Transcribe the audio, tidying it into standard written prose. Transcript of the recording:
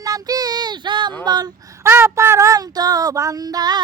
নামটি সম্বল অপরন্ত বান্দা।